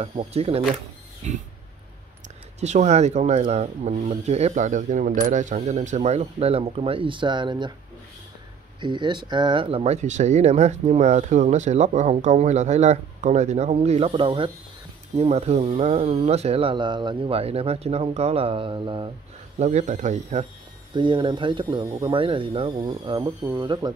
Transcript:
Một chiếc anh em nha. Chiếc số 2 thì con này là mình chưa ép lại được cho nên mình để đây sẵn cho anh em xem máy luôn. Đây là một cái máy ISA anh em nha. ISA là máy Thụy Sĩ anh em ha, nhưng mà thường nó sẽ lắp ở Hồng Kông hay là Thái Lan. Con này thì nó không ghi lắp ở đâu hết, nhưng mà thường nó sẽ là như vậy anh em ha, chứ nó không có là lắp ghép tại Thụy ha. Tuy nhiên anh em thấy chất lượng của cái máy này thì nó cũng ở mức rất là